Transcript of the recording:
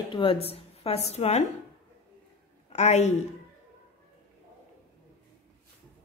Words. First one, I.